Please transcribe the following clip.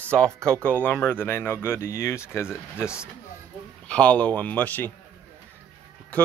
Soft cocoa lumber that ain't no good to use because it just hollow and mushy.